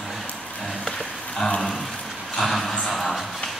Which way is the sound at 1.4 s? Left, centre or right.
Centre.